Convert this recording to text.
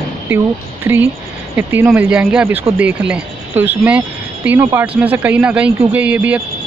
2, 3 ये तीनों मिल जाएंगे, आप इसको देख लें। तो इसमें तीनों पार्ट्स में से कहीं ना कहीं, क्योंकि ये भी एक